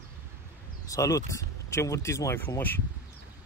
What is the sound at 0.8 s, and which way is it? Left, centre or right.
Speech, left.